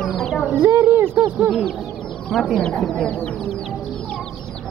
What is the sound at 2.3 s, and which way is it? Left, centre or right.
Speech, centre.